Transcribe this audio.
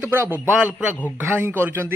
ପୁରା ବୋବାଲ, ପୁରା ଘୋଘା ହିଁ କରୁଛନ୍ତି।